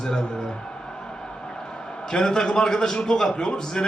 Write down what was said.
Herhalde ya. Kendi takım arkadaşını tokatlıyor oğlum. Size ne?